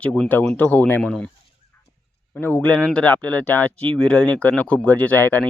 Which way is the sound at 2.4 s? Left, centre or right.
Left.